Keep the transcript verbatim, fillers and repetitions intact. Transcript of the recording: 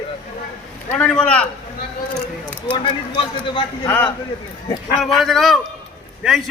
तोंडाने बोला. तोंडानेच बोलतो तो, बाकीचे हा. तुम्हाला बोलायचं का हो? ब्याऐंशी.